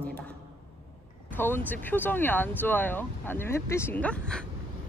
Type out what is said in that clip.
더운지 표정이 안 좋아요. 아니면 햇빛인가?